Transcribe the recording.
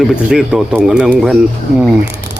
ไปซื้อตัวตรงกันเรื่องของเพิ่น อืม